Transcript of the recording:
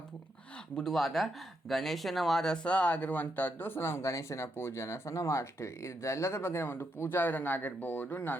ಬುಧವಾರ ಗಣೇಶನ ವಾರ ಸಹ ಆಗಿರುವಂಥದ್ದು. ಸೊ ನಾವು ಗಣೇಶನ ಪೂಜೆನ ಸಹ ನಾವು ಮಾಡ್ತೀವಿ. ಇದೆಲ್ಲದರ ಬಗ್ಗೆ ಒಂದು ಪೂಜಾ ವಿಧಾನ ಆಗಿರ್ಬೋದು. ನಾವು.